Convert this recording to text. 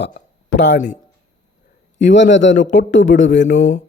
ಪ್ರಾಣಿ. ಇವನದನು ಕೊಟ್ಟು ಬಿಡುವೆನು.